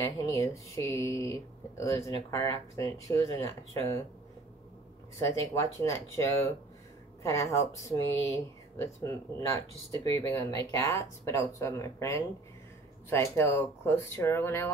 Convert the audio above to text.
Henius, she was in a car accident. She was in that show. So I think watching that show kind of helps me with not just the grieving of my cats, but also my friend. So I feel close to her when I